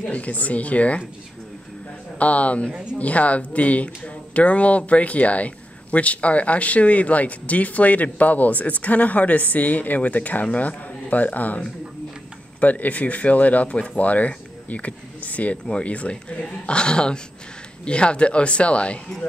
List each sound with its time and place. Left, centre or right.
0.1 s speech: left
2.1 s speech: left
2.7 s speech: centre
3.0 s speech: left